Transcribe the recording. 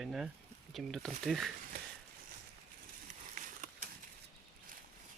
Idziemy do tamtych.